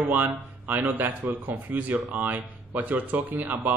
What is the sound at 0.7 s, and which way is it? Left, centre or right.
Speech, right.